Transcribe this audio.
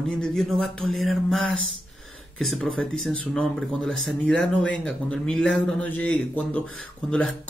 Y Dios no va a tolerar más que se profetice en su nombre. Cuando la sanidad no venga, cuando el milagro no llegue, cuando las